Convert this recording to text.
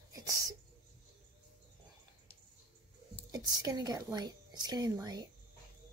It's gonna get light. It's getting light.